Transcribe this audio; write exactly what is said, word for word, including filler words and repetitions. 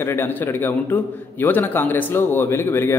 రెడ్డి అనుచరుడిగా ఉంటూ యువజన కాంగ్రెస్లో ఓ వెలుగు వెలిగారు.